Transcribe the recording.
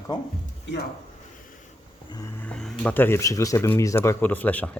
Ja. Baterię przywiózł, jakby mi zabrakło do flesza.